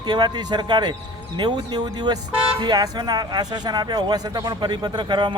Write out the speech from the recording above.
કહેવાતી સરકારે 90 90 દિવસથી આશ્વાસન આપ્યા હોવા છતાં પણ પરિપત્ર કરવામાં.